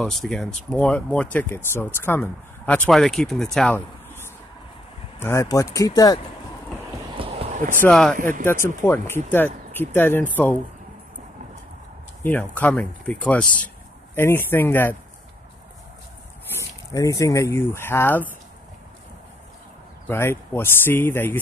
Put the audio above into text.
Post again. More tickets, so it's coming. That's why they're keeping the tally. All right, but keep that. That's important. Keep that info, you know, coming, because anything that you have, right, or see that you